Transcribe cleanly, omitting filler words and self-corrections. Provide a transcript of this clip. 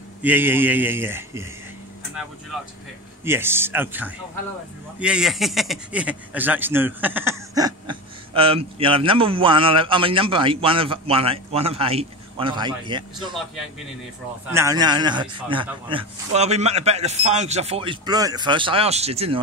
Yeah. And now would you like to pick? Yes, okay. Oh, hello everyone. Yeah, as that's new. You'll have number one, I mean number eight, one of 1 8, one of eight, one of eight, yeah. It's not like he ain't been in here for half hour. No. Well, I've been mucking about the phone because I thought it was blurred at first. I asked you, didn't I?